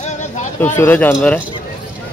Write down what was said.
खूबसूरत जानवर है।